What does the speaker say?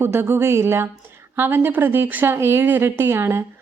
ഉതകുകയില്ല. അവന്റെ പ്രതീക്ഷ ഏഴിരട്ടിയാണ്.